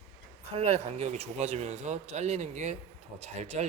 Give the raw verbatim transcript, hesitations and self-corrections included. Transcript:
칼날 간격이 좁아지면서 잘리는 게 더 잘 잘려.